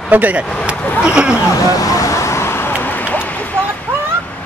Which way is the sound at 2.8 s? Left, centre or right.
Left.